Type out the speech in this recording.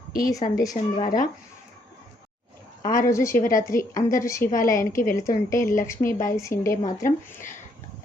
ఈ సందేశం ద్వారా ఆ రోజు శివరాత్రి అందరూ శివాలయానికి వెళుతుంటే లక్ష్మీబాయి షిండే మాత్రం.